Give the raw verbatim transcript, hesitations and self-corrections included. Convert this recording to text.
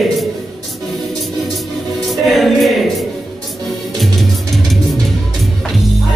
Terre.